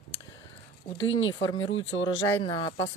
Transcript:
У дыни формируется урожай на